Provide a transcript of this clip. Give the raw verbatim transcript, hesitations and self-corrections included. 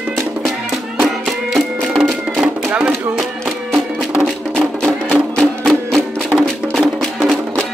Yàlla.